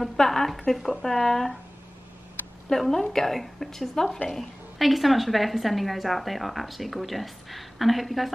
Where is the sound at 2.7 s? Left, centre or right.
Centre.